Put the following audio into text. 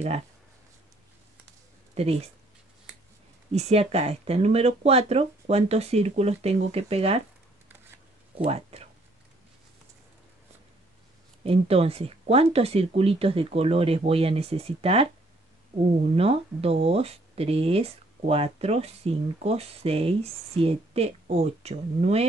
Pegar 3. Y si acá está el número 4, ¿cuántos círculos tengo que pegar? 4. Entonces, ¿cuántos circulitos de colores voy a necesitar? 1, 2, 3, 4, 5, 6, 7, 8, 9.